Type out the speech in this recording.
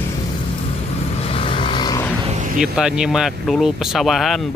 Kita nyimak dulu pesawahan.